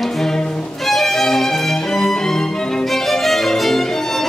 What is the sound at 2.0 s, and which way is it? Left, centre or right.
Music, centre.